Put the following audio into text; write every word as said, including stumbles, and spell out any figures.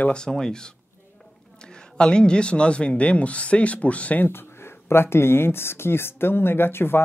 Relação a isso. Além disso, nós vendemos seis por cento para clientes que estão negativados.